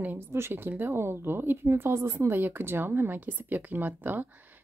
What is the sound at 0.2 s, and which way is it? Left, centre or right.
Speech, right.